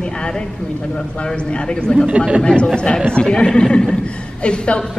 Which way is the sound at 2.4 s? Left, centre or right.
Centre.